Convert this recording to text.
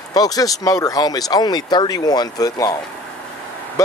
Folks, this motorhome is only 31 foot long.